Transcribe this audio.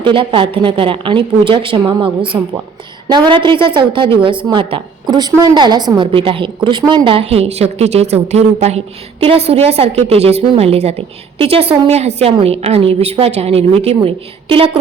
मातेला प्रार्थना करा आणि पूजा क्षमा मागून संपवा. नवरात्रीचा चौथा दिवस माता कुष्मांडाला समर्पित आहे. कुष्मांडा हे शक्तीचे चौथे रूप आहे. तिला सूर्यासारखे तेजस्वी मानले जाते. तिच्या सौम्य हास्यामुळे आणि विश्वाच्या निर्मितीमुळे तिला.